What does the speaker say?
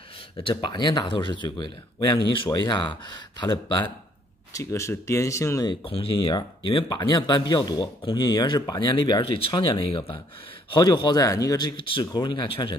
这8年大头是最贵的。我先跟你说一下它的板，这个是典型的空心叶，因为八年板比较多，空心叶是八年里边最常见的一个板。好就好在你看这个纸口，你看全身。